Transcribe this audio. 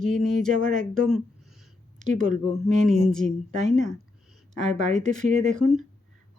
এগিয়ে নিয়ে যাওয়ার একদম কী বলবো মেন ইঞ্জিন, তাই না? আর বাড়িতে ফিরে দেখুন।